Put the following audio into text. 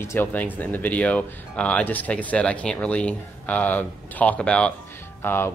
Detail things in the video. I just, like I said, I can't really talk about.